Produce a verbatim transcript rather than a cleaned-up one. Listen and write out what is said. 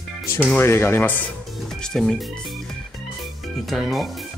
収納エリアがあります。そしてにかいの。